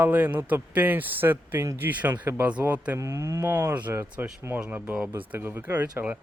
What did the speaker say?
No to 550 chyba złoty, może coś można byłoby z tego wykroić, ale.